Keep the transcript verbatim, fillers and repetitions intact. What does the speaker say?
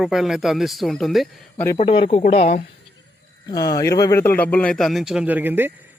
రూపాయలను అయితే అందిస్తూ ఉంటుంది. మరి ఇప్పటి వరకు కూడా ఇరవై విడతల డబ్బులను అయితే అందించడం జరిగింది.